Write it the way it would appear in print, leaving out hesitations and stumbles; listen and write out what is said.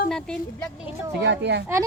Natin. I-vlog ninyo. Sige ate ah. Ano?